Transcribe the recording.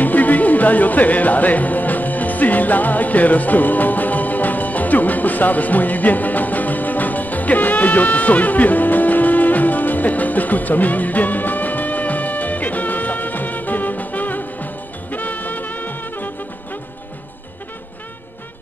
Mi vida yo te daré, si la quieres tú. Tú sabes muy bien que yo te soy fiel. Escucha muy bien, que lo sabes muy bien. Mi amor por ti.